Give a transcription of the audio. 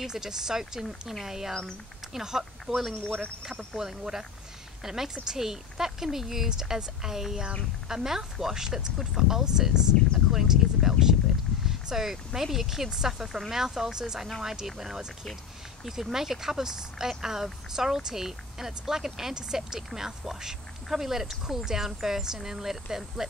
Are just soaked in a hot boiling water, cup of boiling water, and it makes a tea that can be used as a mouthwash that's good for ulcers, according to Isabel Shipperd. So maybe your kids suffer from mouth ulcers. I know I did when I was a kid. You could make a cup of sorrel tea, and it's like an antiseptic mouthwash. You probably let it cool down first and then let